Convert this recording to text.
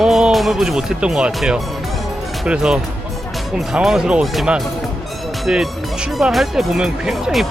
경험해보지 못했던 것 같아요. 그래서 조금 당황스러웠지만 근데 출발할 때 보면 굉장히